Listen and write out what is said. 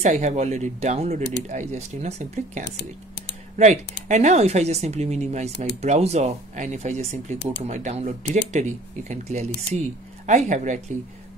I have already downloaded it, I just simply cancel it. Right, and now if I just simply minimize my browser and if I just simply go to my download directory, you can clearly see I have rightly